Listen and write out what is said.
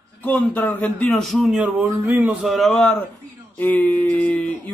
Contra Argentino Junior volvimos a grabar. Y